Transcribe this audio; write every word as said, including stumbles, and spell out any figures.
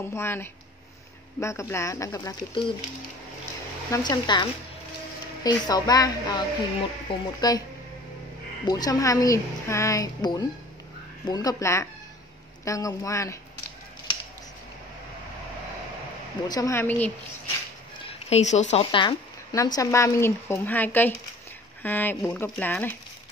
Hoa này, ba cặp lá, đang cặp lá thứ tư này. năm trăm tám mươi. Hình sáu ba là hình một của một cây, bốn trăm hai mươi nghìn, hai, bốn, bốn cặp lá, đang ngồng hoa này, bốn trăm hai mươi nghìn. Hình số sáu tám, năm trăm ba mươi nghìn, gồm hai cây, hai, bốn cặp lá này.